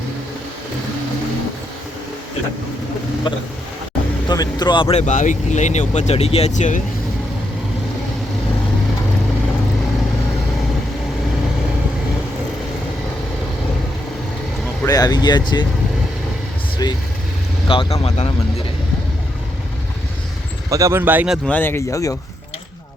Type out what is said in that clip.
તો મિત્રો, આપણે બાઈક લઈને ઉપર ચડી ગયા છીએ હવે. આપણે આવી ગયા છીએ શ્રી કાળકા માતાના મંદિરે. પકા પણ બાઇકના ધૂણા નીકળી જાવ ગયો.